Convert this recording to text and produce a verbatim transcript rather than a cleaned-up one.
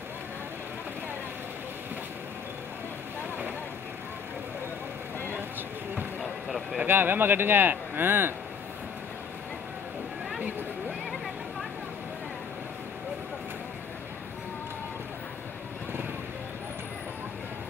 அக்கா வேகமா கட்டுங்க. ஆ. Beautiful.